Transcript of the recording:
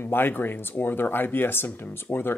Migraines or their IBS symptoms or their